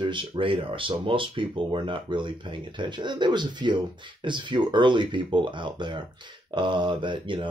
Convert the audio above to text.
Radar. So most people were not really paying attention. And there was a few early people out there that,